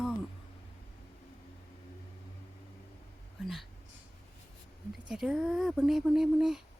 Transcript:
อง พุ้นน่ะ เบิ่งเด้อจ้ะเด้อ เบิ่งแน่ เบิ่งแน่ เบิ่งแน่